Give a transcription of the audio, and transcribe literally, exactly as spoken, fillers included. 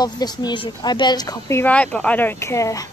Love this music. I bet it's copyright, but I don't care.